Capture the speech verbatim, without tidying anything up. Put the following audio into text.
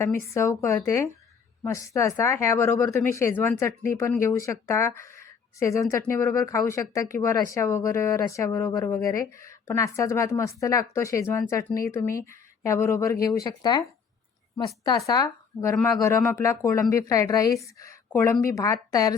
मी सर्व करते मस्त असा. ह्याबरोबर तुम्ही शेजवान चटणी पण घेऊ शकता, शेजवान चटणीबरोबर खाऊ शकता किंवा रशा वगैरे रशाबरोबर वगैरे, पण असाच भात मस्त लागतो. शेजवान चटणी तुम्ही याबरोबर घेऊ शकता. मस्त असा गरमागरम आपला कोळंबी फ्राईड राईस, कोळंबी भात तयार.